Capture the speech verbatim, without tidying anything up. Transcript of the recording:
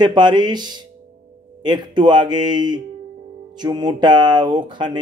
পারিস, একটু আগেই চুমুটা ওখানে।